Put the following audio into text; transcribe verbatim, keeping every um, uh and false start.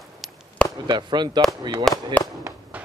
Put that front dot where you want it to hit.